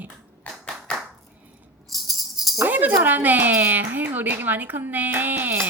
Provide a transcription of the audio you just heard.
아이고, 잘하네. 아이고, 우리 애기 많이 컸네.